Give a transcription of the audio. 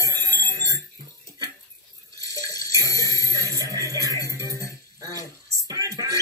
Oh. SpongeBob!